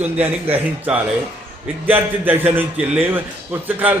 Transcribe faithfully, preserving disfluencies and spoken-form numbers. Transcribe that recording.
ఉంది అని గ్రహించాలి. విద్యార్థి దశ నుంచి వెళ్ళి పుస్తకాలు.